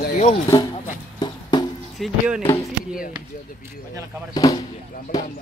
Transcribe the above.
Yo. Video nih, video. Video. Pelan-pelan.